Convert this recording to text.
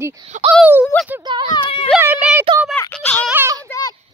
Oh, what's up, guys?